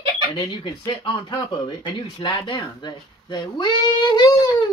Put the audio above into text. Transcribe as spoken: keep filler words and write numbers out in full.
And then you can sit on top of it and you can slide down. Say, say wee-hoo!